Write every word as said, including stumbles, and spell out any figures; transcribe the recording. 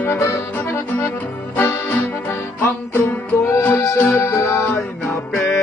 Van pronto y se traen a.